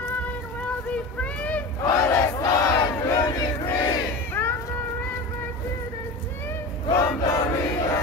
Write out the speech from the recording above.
Will be free. Palestine will be free. From the river to the sea. From the river.